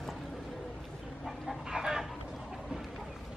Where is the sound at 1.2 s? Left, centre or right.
Centre.